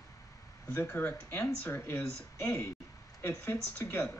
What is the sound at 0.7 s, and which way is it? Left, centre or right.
Speech, left.